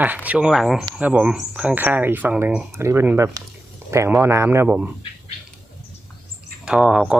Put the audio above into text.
อ่ะช่วงหลังนะครับผมข้างๆอีกฝั่งหนึ่งอันนี้เป็นแบบแผงหม้อน้ำนะครับผม ท่อเขาก็